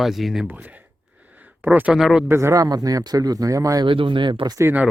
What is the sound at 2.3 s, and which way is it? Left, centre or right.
Speech, right.